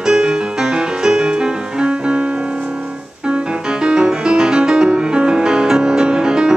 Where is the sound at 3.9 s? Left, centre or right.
Centre.